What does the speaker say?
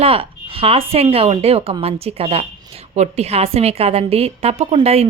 హాస్యంగా ఉండే ఒక మంచి కథ. ఒట్టి హాస్యమే కాదండి, తప్పకుండా.